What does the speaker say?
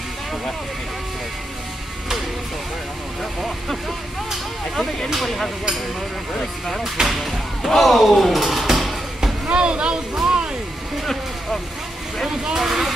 The left I think it's I don't think anybody has a working motor for Battlefield right now. Oh! No, that was mine! It was already.